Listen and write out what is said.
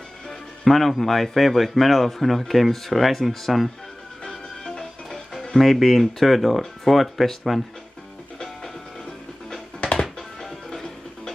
One of my favorite Medal of Honor games, Rising Sun. Maybe in third or fourth best one.